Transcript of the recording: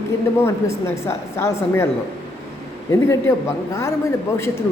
కిందమో అనిపిస్తుంది నాకు చాలా సమయాల్లో. ఎందుకంటే బంగారమైన భవిష్యత్తును.